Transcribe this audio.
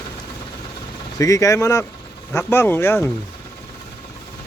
Sige, kaya mo, anak. Hakbang, yan.